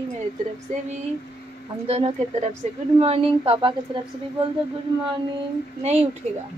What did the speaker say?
मेरी तरफ से भी, हम दोनों के तरफ से गुड मॉर्निंग। पापा के तरफ से भी बोल दो गुड मॉर्निंग। नहीं उठेगा।